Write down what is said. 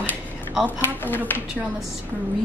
I'll pop a little picture on the screen.